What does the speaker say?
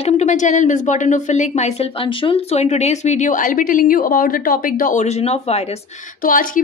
Welcome to my channel Miss Botanophilic, myself Anshul. So in today's video I'll be telling you about the topic the origin of virus. तो आज की